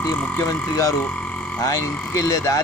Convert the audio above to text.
ముఖ్యమంత్రి గారు ఆయన ఇంటికి వెళ్ళే దారి.